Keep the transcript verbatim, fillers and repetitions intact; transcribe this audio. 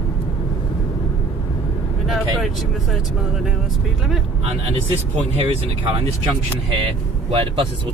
We're now Okay. approaching the thirty mile an hour speed limit. And, and there's this point here, isn't it, Caroline? This junction here where the buses will